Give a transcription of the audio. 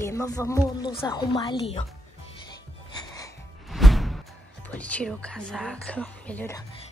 Mas vamos nos arrumar ali, ó. Ele tirou o casaco, melhorou.